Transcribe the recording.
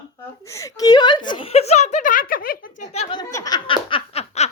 কি হচ্ছে? সাথে ঢাকা হয়ে গেছে।